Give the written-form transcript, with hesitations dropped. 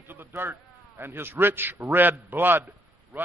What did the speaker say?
To the dirt, and his rich red blood.